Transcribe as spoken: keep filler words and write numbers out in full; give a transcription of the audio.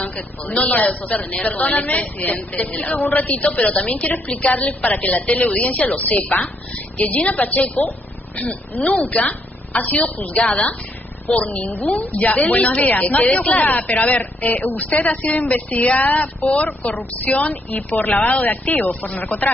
Que podría No, no, sostener perdóname, te, te explico en un ratito, pero también quiero explicarles para que la teleaudiencia lo sepa, que Gina Pacheco nunca ha sido juzgada por ningún delito. Ya, Buenos días. No ha sido juzgada, pero a ver, eh, usted ha sido investigada por corrupción y por lavado de activos, por narcotráfico.